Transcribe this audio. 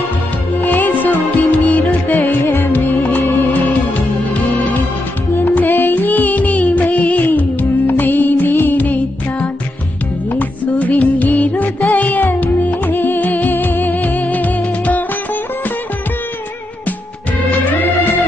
இயேசுவின் இருதயமே. என்ன இனிமை உன்னை நினைத்தால் இயேசுவின் இருதயமே.